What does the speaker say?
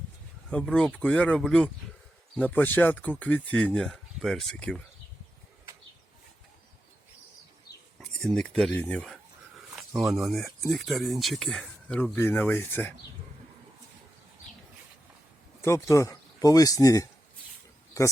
Обробку я роблю на початку квітіння персиків і нектаринів. Вон вони, нектаринчики, рубіновий це. Тобто по весні.